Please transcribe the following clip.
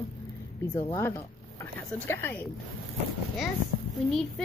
Because a lot of you are not subscribed. Yes, we need